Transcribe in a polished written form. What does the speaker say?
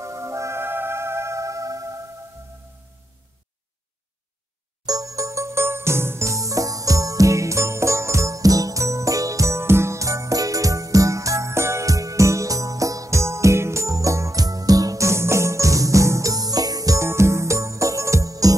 (no speech)